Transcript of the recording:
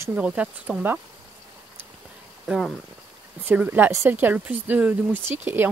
Numéro 4 tout en bas. C'est celle qui a le plus de moustiques et en